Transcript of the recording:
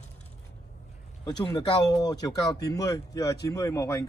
Nói chung là cao, chiều cao 90 mà hoành.